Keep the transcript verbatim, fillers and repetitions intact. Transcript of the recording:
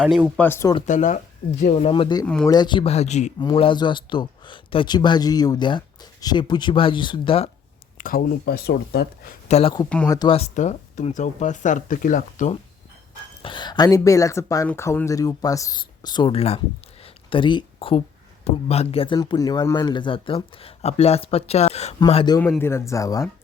आणि उपास सोडताना जेवणामध्ये मुळ्याची भाजी, मुळा जो असतो त्याची भाजी येऊ द्या, शेपूची भाजीसुद्धा खाऊन उपास सोडतात, त्याला खूप महत्त्व असतं. तुमचा उपास सार्थकी लागतो. आणि बेलाचं पान खाऊन जरी उपास सोडला तरी खूप भाग्याचं आणि पुण्यवान मानलं जातं. आपल्या आसपासच्या महादेव मंदिरात जावा.